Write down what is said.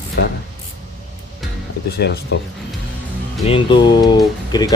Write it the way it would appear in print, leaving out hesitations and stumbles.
Bentar. Itu saya stop. Ini untuk kiri.